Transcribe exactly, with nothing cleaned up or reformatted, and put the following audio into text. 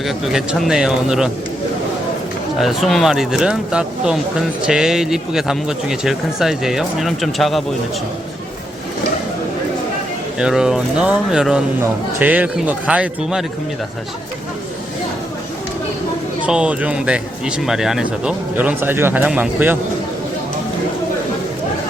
가격도 괜찮네요, 오늘은. 자, 스무 마리들은 딱돔 큰, 제일 이쁘게 담은 것 중에 제일 큰 사이즈예요. 이놈 좀 작아 보이는 친구. 요런 놈, 요런 놈. 제일 큰 거 가에 두 마리 큽니다, 사실. 소중대 이십 마리 안에서도 요런 사이즈가 가장 많고요.